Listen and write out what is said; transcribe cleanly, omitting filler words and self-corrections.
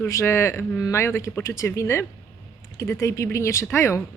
Którzy mają takie poczucie winy, kiedy tej Biblii nie czytają.